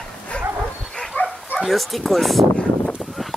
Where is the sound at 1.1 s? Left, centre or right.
Left.